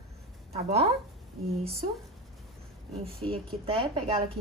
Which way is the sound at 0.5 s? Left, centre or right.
Right.